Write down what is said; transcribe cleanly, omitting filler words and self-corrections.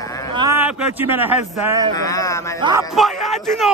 Ah, porque o time era reserva. Ah, mas apanhar de novo!